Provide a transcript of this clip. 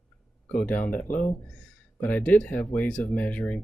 go down that low, but I did have ways of measuring.